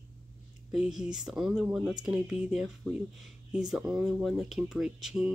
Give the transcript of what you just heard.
But he's the only one that's going to be there for you. He's the only one that can break chains.